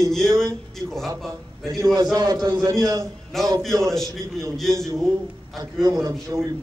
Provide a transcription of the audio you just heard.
Yenyewe iko hapa, lakini wazao wa Tanzania nao pia wanashiriki kwenye ujenzi huu, akiwemo na mshauri.